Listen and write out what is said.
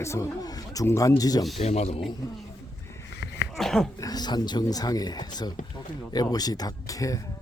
중간 지점 대마도 산 정상에서 에보시 다케.